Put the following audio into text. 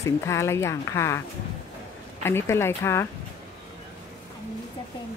สินค้าหลายอย่างค่ะ อันนี้เป็นอะไรคะ อันนี้จะเป็น